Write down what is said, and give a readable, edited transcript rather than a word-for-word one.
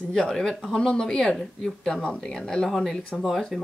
Gör. Jag vet, har någon av er gjort den vandringen eller har ni liksom varit vid